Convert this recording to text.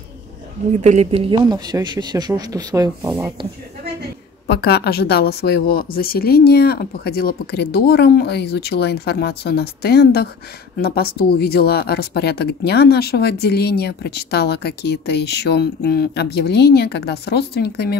Выдали белье, но все еще сижу, жду свою палату. Пока ожидала своего заселения, походила по коридорам, изучила информацию на стендах, на посту увидела распорядок дня нашего отделения, прочитала какие-то еще объявления, когда с родственниками.